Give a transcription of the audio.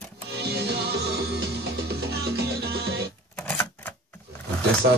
Und deshalb.